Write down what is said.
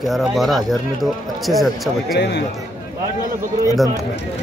11-12 हज़ार में तो अच्छे से अच्छा बच्चा मिल जाता अदंत में।